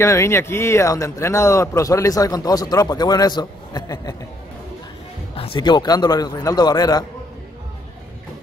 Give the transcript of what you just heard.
Que me vine aquí a donde entrena el profesor Elizabeth con toda su tropa, qué bueno eso. Así que buscándolo a Reinaldo Barrera.